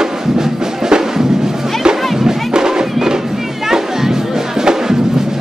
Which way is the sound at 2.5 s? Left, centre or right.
Right.